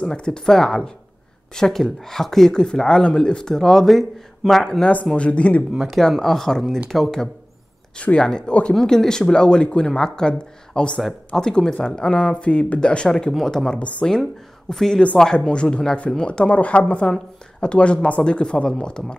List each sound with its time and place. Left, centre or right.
0.1 s speech: centre
4.6 s speech: centre
5.1 s speech: left
5.9 s speech: centre
8.0 s speech: left
13.4 s speech: centre
13.7 s speech: left
14.7 s speech: centre
15.5 s speech: left